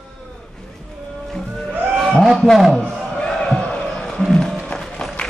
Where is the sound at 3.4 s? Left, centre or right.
Centre.